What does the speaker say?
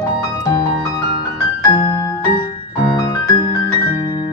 (no speech)